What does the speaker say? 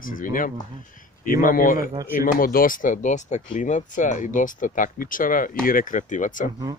Se izvinjam. Imamo dosta klinaca i dosta takmičara i rekreativaca.